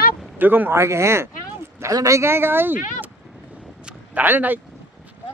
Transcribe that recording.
Đưa con mồi kìa. Để lên đây cái coi. Để lên đây.